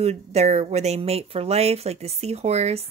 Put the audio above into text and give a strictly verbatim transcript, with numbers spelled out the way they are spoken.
They're where they mate for life, like the seahorse.